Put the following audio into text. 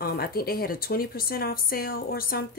I think they had a 20% off sale or something.